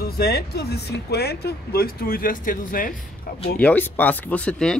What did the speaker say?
250, dois tours de ST200, acabou. E é o espaço que você tem.